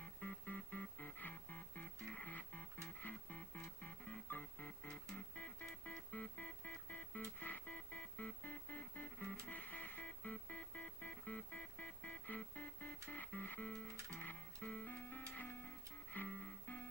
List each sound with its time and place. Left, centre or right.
0.2 s music: left